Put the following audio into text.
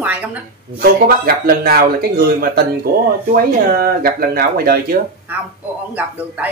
Ngoài không đó. Cô có bắt gặp lần nào là cái người mà tình của chú ấy gặp lần nào ở ngoài đời chưa? Không, cô không gặp được tại.